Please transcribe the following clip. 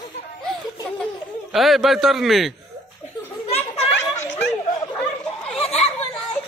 ए Baitarani.